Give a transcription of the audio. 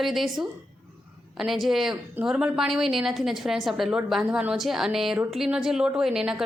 કરી દઈશું. અને જે નોર્મલ પાણી હોય ને એનાથી જ ફ્રેન્ડ્સ આપણે લોટ બાંધવાનો છે. અને રોટલીનો જે લોટ હોય ને એના